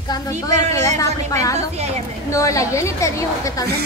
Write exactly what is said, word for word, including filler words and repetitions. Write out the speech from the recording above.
Sí, pero que ya estaba preparando. Sí, ella me dijo. No, la Jenny te dijo que tal vez.